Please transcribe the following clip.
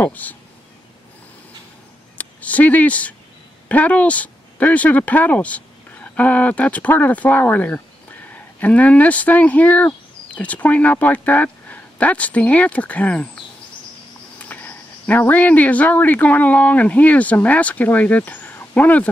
See these petals? Those are the petals. That's part of the flower there. And then this thing here that's pointing up like that, that's the anther cone. Now Randy is already going along and he has emasculated one of the